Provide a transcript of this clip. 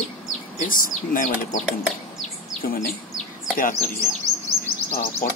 इस नए वाले पॉट के अंदर जो मैंने तैयार कर लिया है। पॉट।